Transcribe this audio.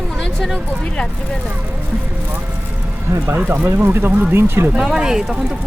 মনে হচ্ছে না গভীর রাত্রিবেলা। হ্যাঁ, বাইরে তো আমরা যখন উঠি তখন তো দিন ছিল তো। বাবারে, তখন তো।